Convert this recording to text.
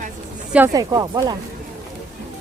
เจียวใส่กรอกบ่ล่ะ?